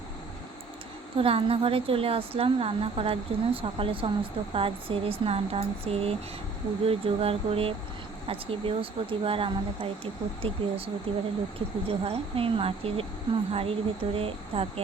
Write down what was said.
তো রান্নাঘরে চলে আসলাম রান্না করার জন্য। সকালে সমস্ত কাজ সেরে, স্নান টান সেরে, পুজোর জোগাড় করে, আজকে বৃহস্পতিবার, আমাদের বাড়িতে প্রত্যেক বৃহস্পতিবারে লক্ষ্মী পুজো হয়। ওই মাটির হাঁড়ির ভেতরে থাকে।